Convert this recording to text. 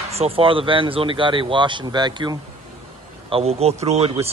So far, the van has only got a wash and vacuum. We'll go through it with